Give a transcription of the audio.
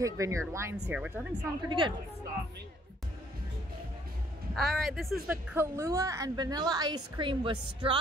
Vineyard wines here, which I think sound pretty good. All right, this is the Kahlua and vanilla ice cream with